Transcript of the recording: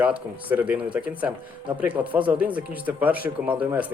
Початком, серединою та кінцем. Наприклад, фаза 1 закінчиться першою командою месників.